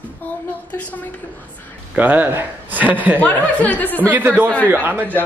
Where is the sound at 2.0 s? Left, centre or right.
Right.